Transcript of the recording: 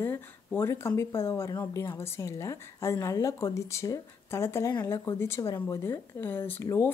ஒரு கம்பி பதம் வரணும் அப்படின்னு அவசியம் இல்லை. அது நல்லா கொதித்து தலை தலை நல்லா கொதித்து வரும்போது லோ.